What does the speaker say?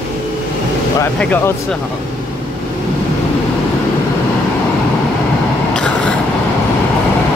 我来拍个二次好了。